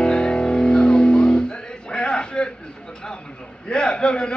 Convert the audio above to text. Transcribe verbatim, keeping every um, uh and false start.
That A C D C shirt is phenomenal. Yeah, no, no, no.